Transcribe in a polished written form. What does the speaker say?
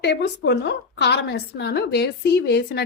Table spoon కారం వేస్తున్నాను. వేసిన.